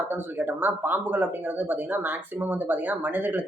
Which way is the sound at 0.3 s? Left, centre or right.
Right.